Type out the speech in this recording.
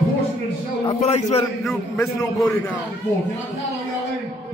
I feel like he's ready to do Miss New Booty now. Can I count on y'all ladies?